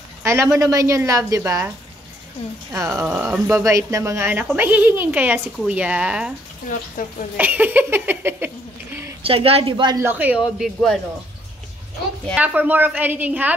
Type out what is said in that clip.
Alam mo naman yun, love, di ba? Oo, ang babait na mga anak ko. May hihingin kaya si kuya? Laptop ulit. Tiyaga, di ba? Ang laki, oh. Big one, oh. Yeah. For more of anything happy.